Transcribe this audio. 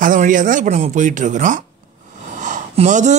அதன் வழியாக தான் இப்போ நம்ம போயிட்டுருக்குறோம். மது.